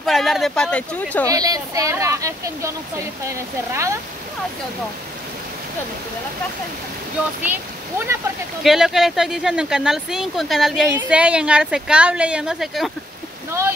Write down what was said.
Para hablar de Patechucho. El encerrada, es que yo no estoy encerrada. No, yo no. Yo no estuve en la casa. Yo sí. Una porque... ¿Qué es lo que le estoy diciendo? En Canal 5, en Canal 16, en Arce Cable y en no sé qué más. No,